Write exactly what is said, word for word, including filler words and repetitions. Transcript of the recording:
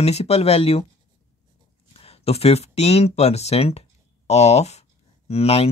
Municipal value. तो fifteen percent of nine.